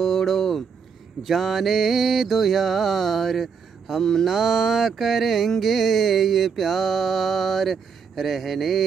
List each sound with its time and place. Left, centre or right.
0.0 s a sound: centre
1.2 s mantra: centre
4.3 s mantra: centre